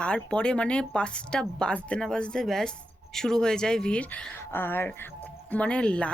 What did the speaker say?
তারপরে মানে 5টা বাজতে না বাজতে ব্যাস শুরু হয়ে যায় ভিড়। আর মানে।